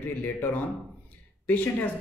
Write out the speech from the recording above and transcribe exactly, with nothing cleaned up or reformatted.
Later on. Patient has